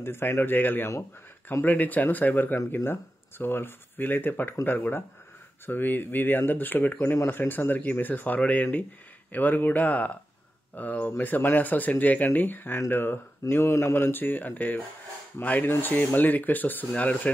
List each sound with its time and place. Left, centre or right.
0.0 s speech: left
13.5 s speech: left